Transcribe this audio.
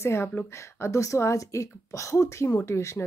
हैं आप लोग? दोस्तों, आज एक बहुत ही मोटिवेशनल।